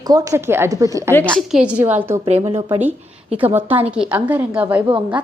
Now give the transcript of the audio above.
కోట్లకి అధిపతి రక్షిత్ కేజ్రీవాల్ తో ప్రేమలో పడి ఇక మొత్తానికి అంగరంగ వైభవంగా.